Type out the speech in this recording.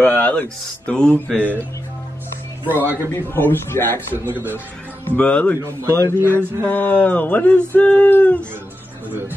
Bro, I look stupid. Bro, I could be post Jackson. Look at this. Bro, I look funny as hell. What is this? Look at this.